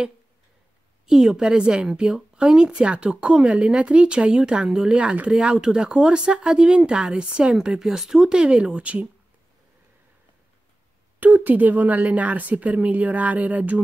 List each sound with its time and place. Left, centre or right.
1.0 s speech: centre
11.1 s speech: right